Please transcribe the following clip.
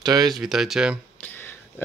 Cześć, witajcie.